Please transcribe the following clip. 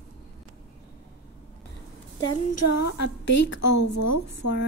Then draw a big oval for